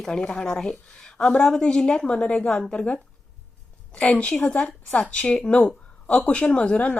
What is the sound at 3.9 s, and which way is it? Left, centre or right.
Speech, left.